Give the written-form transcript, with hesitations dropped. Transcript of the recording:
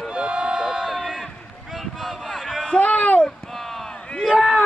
Sam! Ja!